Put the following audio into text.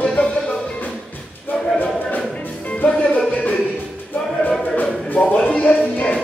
Lókè lókè lókè lókè bèbí. Bọ̀bọ̀ díẹ̀ díẹ̀.